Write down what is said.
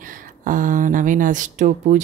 ನಾವೇನು ಅಷ್ಟು ಪೂಜೆ.